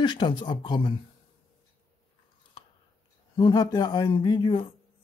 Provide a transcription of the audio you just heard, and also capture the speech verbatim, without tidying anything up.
Stillstandsabkommen. Nun hat er ein Video.